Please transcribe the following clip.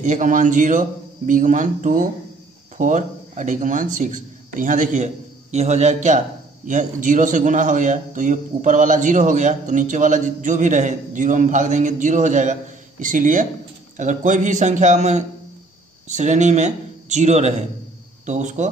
ए का मान 0, बी का मान 2, 4 और डी का मान 6। तो यहाँ देखिए ये हो जाएगा क्या, यह 0 से गुना हो गया तो ये ऊपर वाला 0 हो गया, तो नीचे वाला जो भी रहे 0 में भाग देंगे 0 हो जाएगा। इसीलिए अगर कोई भी संख्या में श्रेणी में 0 रहे तो उसको।